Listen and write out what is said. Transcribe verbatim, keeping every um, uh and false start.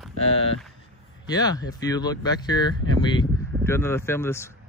Uh, yeah, if you look back here and we do another film of this.